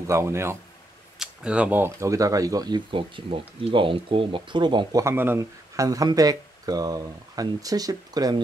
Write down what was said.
나오네요. 그래서 뭐 여기다가 이거 얹고 뭐 probe 얹고 하면은 한 300, 한 70g.